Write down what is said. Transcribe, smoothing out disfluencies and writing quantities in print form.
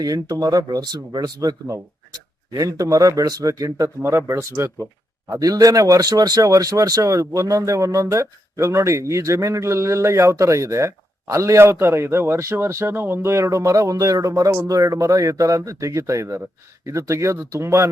8 ಮರ ಬೆಳೆಸ್ಬೇಕು ನಾವು. 8 ಮರ ಬೆಳೆಸ್ಬೇಕು, 8-10 ಮರ ಬೆಳೆಸ್ಬೇಕು. ಅದಿಲ್ದೇನೆ ವರ್ಷ ವರ್ಷ ವರ್ಷ ವರ್ಷ ಒಂದೊಂದೇ ಒಂದೊಂದೇ. ಇವಾಗ ನೋಡಿ, ಈ ಜಮೀನುಗಳಲ್ಲೆಲ್ಲ ಯಾವ ತರ ಇದೆ, ಅಲ್ಲಿ ಯಾವ ತರ ಇದೆ. ವರ್ಷ ವರ್ಷನೂ ಒಂದು ಎರಡು ಮರ, ಒಂದು ಎರಡು ಮರ, ಒಂದು ಎರಡು ಮರ ಈ ತರ ಅಂತ ತೆಗಿತಾ ಇದ್ದಾರೆ. ಇದು ತೆಗಿಯೋದು ತುಂಬಾ.